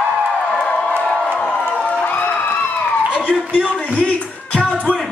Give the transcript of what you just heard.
If you feel the heat, count with